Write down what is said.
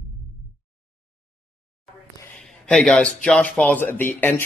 Hey guys, Josh Falls, the